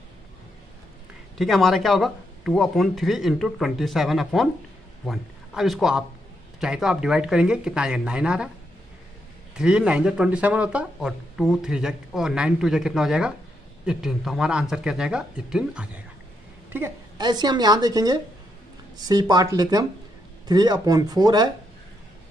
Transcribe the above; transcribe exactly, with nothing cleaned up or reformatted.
ठीक है, हमारा क्या होगा two upon three into twenty seven upon one. अब इसको आप चाहे तो आप डिवाइड करेंगे, कितना आएगा नाइन आ रहा, थ्री नाइन जा ट्वेंटी सेवन होता और टू थ्री जा और नाइन टू जा कितना हो जाएगा एटीन। तो हमारा आंसर क्या जाएगा एटीन आ जाएगा। ठीक है, ऐसे हम यहाँ देखेंगे सी पार्ट लेते हैं हम, three upon four है।